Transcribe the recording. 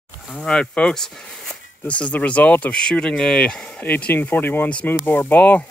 All right, folks, this is the result of shooting a 1841 smoothbore ball.